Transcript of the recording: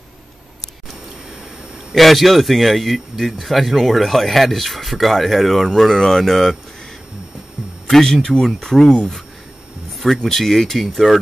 Yeah, that's the other thing. You did. I didn't know where the hell I had this. I forgot. I had it on running on Vision to Improve frequency 1830.